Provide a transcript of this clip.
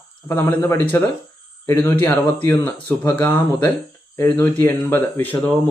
അപ്പൊ നമ്മൾ ഇന്ന് പഠിച്ചത് 761 സുഭഗ മുതൽ 780 വിശദോ.